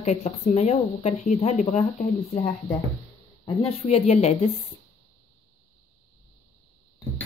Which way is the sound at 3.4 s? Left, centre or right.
Left.